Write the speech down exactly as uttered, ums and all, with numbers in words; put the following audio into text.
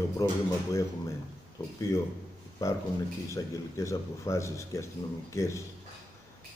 Το πρόβλημα που έχουμε, το οποίο υπάρχουν και εισαγγελικές αποφάσεις και αστυνομικές.